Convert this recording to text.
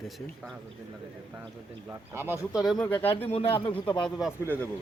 তাহাজুদ্দিন লাগাইছে, তাহাজুদ্দিন ব্লাড। আমার সুতা এমন কাট দিব না, আপনার সুতা বাজে বাস খুলে দেবো।